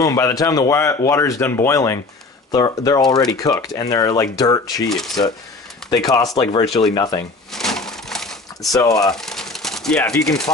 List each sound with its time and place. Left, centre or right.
0.0 s speech: centre
3.0 s speech: centre
3.3 s speech: centre
4.8 s speech: centre
5.9 s speech: centre
7.5 s a sound: centre
9.0 s speech: centre